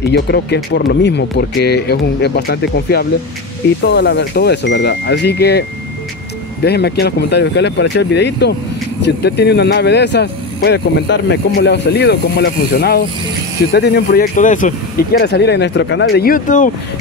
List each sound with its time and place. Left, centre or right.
0.1 s speech: left